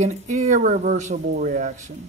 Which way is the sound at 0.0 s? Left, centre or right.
Right.